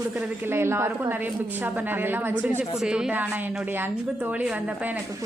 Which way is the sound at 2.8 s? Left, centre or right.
Centre.